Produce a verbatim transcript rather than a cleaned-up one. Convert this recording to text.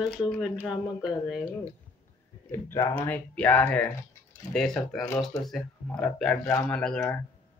सुबह ड्रामा कर रहे हो। ये ड्रामा नहीं, प्यार है। देख सकते हैं दोस्तों, से हमारा प्यार ड्रामा लग रहा है।